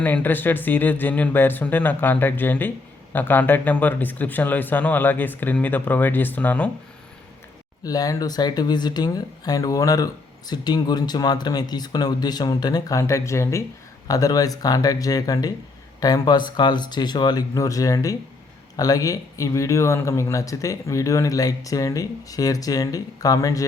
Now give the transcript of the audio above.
Interested, serious, genuine buyers ఉంటే నాకు contact చేయండి. నా కాంటాక్ట్ నెంబర్ డిస్క్రిప్షన్లో ఇస్తాను, అలాగే స్క్రీన్ మీద ప్రొవైడ్ చేస్తున్నాను. Land site visiting and owner sitting గురించి మాత్రమే తీసుకునే ఉద్దేశం ఉంటేనే కాంటాక్ట్ చేయండి. అదర్వైజ్ కాంటాక్ట్ చేయకండి. టైంపాస్ కాల్స్ చేసే వాళ్ళు ఇగ్నోర్ చేయండి. అలాగే ఈ వీడియో కనుక మీకు నచ్చితే వీడియోని లైక్ చేయండి, షేర్ చేయండి, కామెంట్ చేయండి.